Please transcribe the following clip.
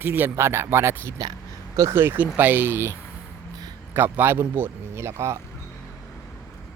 ที่เรียนวันอาทิตย์น่ะ ก็เคยขึ้นไป กับไหว้บนโบสถ์นี้แล้วก็